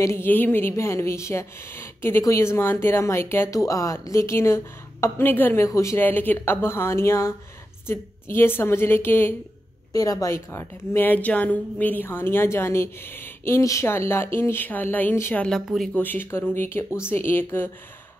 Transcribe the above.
यही मेरी बहन विश है कि देखो यज़मान तेरा मायका है, तू आ, लेकिन अपने घर में खुश रहे। लेकिन अब हानिया से ये समझ ले कि तेरा बाइकाट है। मैं जानूँ, मेरी हानिया जाने। इंशाअल्लाह इंशाअल्लाह इंशाअल्लाह पूरी कोशिश करूँगी कि उसे एक।